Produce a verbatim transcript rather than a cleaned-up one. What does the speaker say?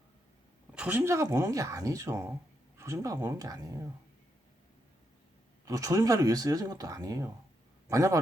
초심자가 보는 게 아니죠. 초심자가 보는 게 아니에요. 또 초심자를 위해 쓰여진 것도 아니에요. 반야바라.